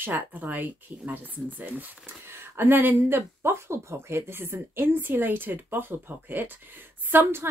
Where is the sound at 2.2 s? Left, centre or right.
Right.